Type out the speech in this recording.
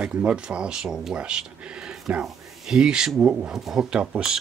Mudfossil West. Now, he's hooked up with